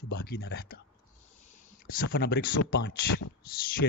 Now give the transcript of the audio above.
तो बाकी न रहता। सफ़ा नंबर 105। शेर।